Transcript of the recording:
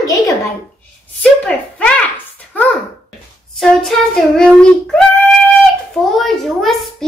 Gigabyte. Super fast, huh? So it has a really great 4 USB.